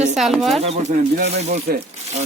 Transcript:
সালোয়ার। সরকার বলছিলেন, বিলাল ভাই বলছে।